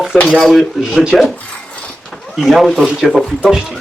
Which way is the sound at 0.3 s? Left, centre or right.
Centre.